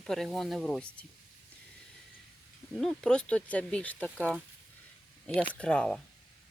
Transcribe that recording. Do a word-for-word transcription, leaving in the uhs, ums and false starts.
Перегони в рості. Ну, просто ця більш така яскрава.